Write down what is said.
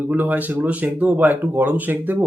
হয় সেগুলো সেঁক দেবো বা একটু গরম সেঁক দেবো।